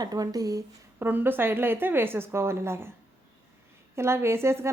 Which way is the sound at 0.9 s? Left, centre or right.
Right.